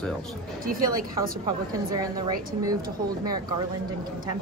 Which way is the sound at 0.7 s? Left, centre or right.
Right.